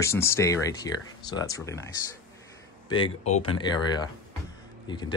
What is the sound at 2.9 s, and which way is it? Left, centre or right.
Speech, centre.